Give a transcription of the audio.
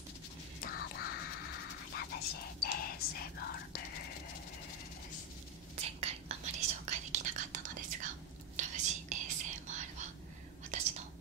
どうもラブシー ASMR です。前回あまり紹介できなかったのですが、ラブシー ASMR は私の。